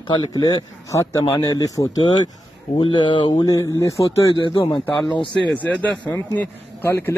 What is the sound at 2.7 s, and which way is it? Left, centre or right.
Speech, left.